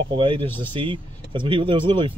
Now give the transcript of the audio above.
Away just to see, because there was literally